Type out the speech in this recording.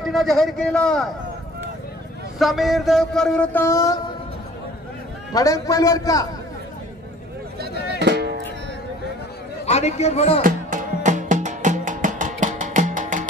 जाहीर केला. समीर देवकर विरुद्ध फडंग पैलवान का अनिकेत भडंग.